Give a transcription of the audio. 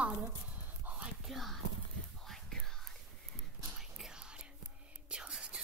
Oh my god. Oh my god. Oh my god. Chelsea.